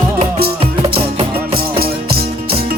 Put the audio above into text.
কথা নয়।